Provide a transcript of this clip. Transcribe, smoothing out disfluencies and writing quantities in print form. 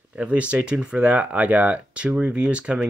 Definitely stay tuned for that. I got 2 reviews coming.